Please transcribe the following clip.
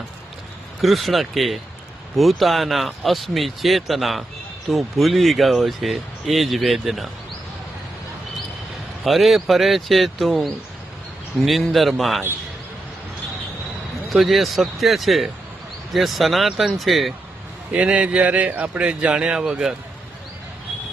કૃષ્ણ કે ભૂતાના અસ્મિ ચેતના, તું ભૂલી ગયો છે એ જ વેદના. હરે ફરે છે તું નિંદરમાં જ. તો જે સત્ય છે, જે સનાતન છે, એને જ્યારે આપણે જાણ્યા વગર.